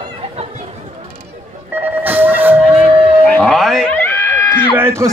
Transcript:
Allez, qui va être